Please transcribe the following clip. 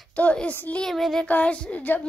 तो इसलिए मैंने कहा जब।